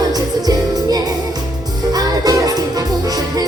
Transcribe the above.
Cię codziennie, ale teraz kiedy muszę.